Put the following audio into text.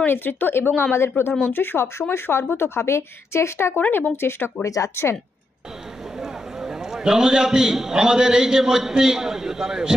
নেতৃত্ব এবং আমাদের প্রধানমন্ত্রী সবসময় সর্বতোভাবে চেষ্টা করেন এবং চেষ্টা করে যাচ্ছেন। জনজাতি আমাদের এই যে মৈত্রী।